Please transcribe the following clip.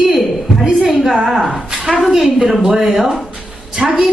이 바리새인과 사두개인들은 뭐예요? 자기